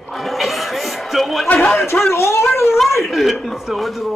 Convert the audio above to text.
Still went. I had to turn all the way to the right! It still went to the